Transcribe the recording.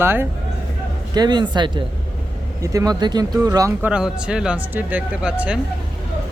Cabin সাইটে ইতিমধ্যে কিন্তু রং করা হচ্ছে লঞ্চটি, দেখতে পাচ্ছেন।